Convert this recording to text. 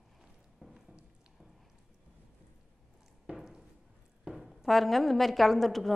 பாருங்கள், இந்த மாதிரி கலந்து விட்டுக்கணும்.